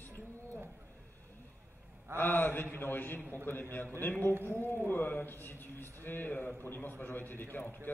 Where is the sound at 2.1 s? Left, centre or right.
Left.